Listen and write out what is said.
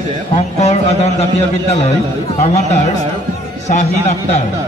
Shankar Adan জাতীয় বিদ্যালয়, commander Shaheen Akhtar.